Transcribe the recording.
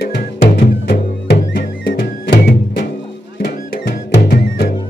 (no speech)